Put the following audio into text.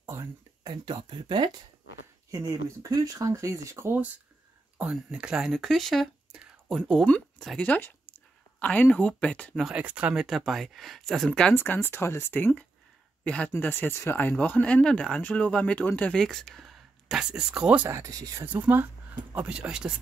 Und ein Doppelbett. Hier neben ist ein Kühlschrank, riesig groß. Und eine kleine Küche. Und oben, zeige ich euch, ein Hubbett noch extra mit dabei. Ist also ein ganz, ganz tolles Ding. Wir hatten das jetzt für ein Wochenende und der Angelo war mit unterwegs. Das ist großartig. Ich versuche mal, ob ich euch das